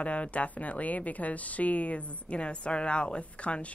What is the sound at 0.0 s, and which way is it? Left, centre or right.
A woman's voice, left.